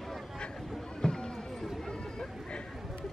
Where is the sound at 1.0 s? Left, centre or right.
Centre.